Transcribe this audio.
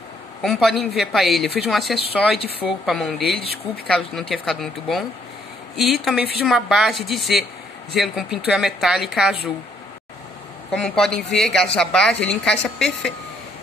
Como podem ver para ele, eu fiz um acessório de fogo para a mão dele, desculpe caso não tenha ficado muito bom. E também fiz uma base de gelo com pintura metálica azul. Como podem ver, graças à base, ele encaixa perfeito.